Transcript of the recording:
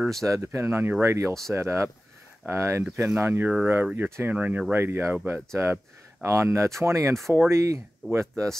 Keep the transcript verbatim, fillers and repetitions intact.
Uh, depending on your radial setup uh, and depending on your, uh, your tuner and your radio. But uh, on uh, twenty and forty with the